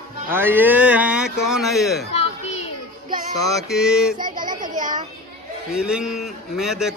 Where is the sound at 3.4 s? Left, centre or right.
Centre.